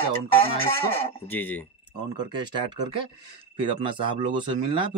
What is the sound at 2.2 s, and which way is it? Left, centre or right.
Speech, centre.